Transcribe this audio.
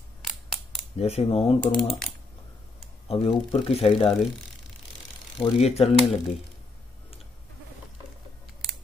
जैसे मैं ऑन करूँगा, अब ये ऊपर की साइड आ गई और ये चलने लग गई।